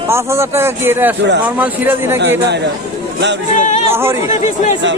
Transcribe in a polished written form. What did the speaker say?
5000 টাকা কি এটা নর্মাল সিরাজি নাকি এটা লাহোরি?